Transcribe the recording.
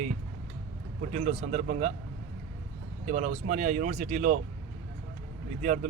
పుట్టినరోజు సందర్భంగా ఇవాళ ఉస్మానియా యూనివర్సిటీలో విద్యార్థులు.